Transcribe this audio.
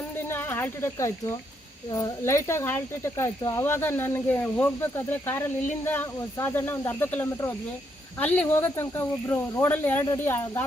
ಒಂದಿನ heart attack ಆಯಿತು, ಲೈಟಾಗಿ ಹಾರ್ಟ್ ಅಟ್ಯಾಕ್ ಆಯಿತು. ಆವಾಗ ನನಗೆ ಹೋಗಬೇಕಾದ್ರೆ ಕಾರಲ್ಲಿ ಇಲ್ಲಿಂದ ಸಾಧಾರಣ ಒಂದು ಅರ್ಧ ಕಿಲೋಮೀಟ್ರ್ ಹೋದ್ವಿ. ಅಲ್ಲಿ ಹೋಗೋ ತನಕ ಒಬ್ಬರು ರೋಡಲ್ಲಿ 2 ಅಡಿ.